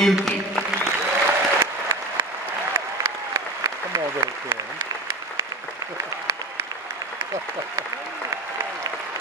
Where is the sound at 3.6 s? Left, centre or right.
Right.